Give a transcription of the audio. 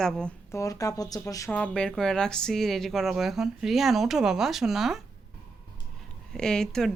যাবো। তো ওর কাপড় চোপড় সব বের করে রাখছি, রেডি করাবো এখন। রিহান ওঠো বাবা সোনা। এই তো।